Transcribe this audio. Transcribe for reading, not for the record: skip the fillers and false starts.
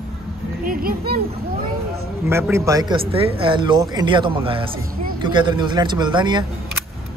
You give them coins? میں اپنی بائیک واسطے ایہہ لاک انڈیا توں منگایا سی، کیونکہ ایدھر نیوزی لینڈ چ ملدا نہیں ہے۔